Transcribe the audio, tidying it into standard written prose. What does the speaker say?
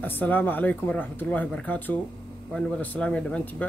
Assalaamu calaykum waraxmatullaahi wabarakaatu. Waanu wada salaamaya dhammaantiinba.